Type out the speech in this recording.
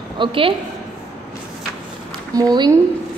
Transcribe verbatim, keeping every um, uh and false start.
Okay, moving.